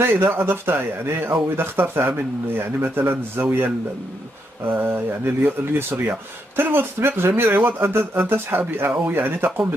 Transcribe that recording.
إذا أضفتها يعني أو إذا اخترتها من يعني مثلا الزاوية يعني اليسرية. بالتالي هو تطبيق جميل، عوض أن تسحب أو يعني تقوم.